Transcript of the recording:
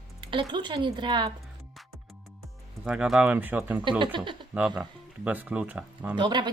Ale klucza nie drap. Zagadałem się o tym kluczu. Dobra, bez klucza. Mamy. Dobra.